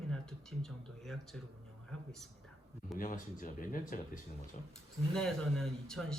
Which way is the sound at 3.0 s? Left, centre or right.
Left.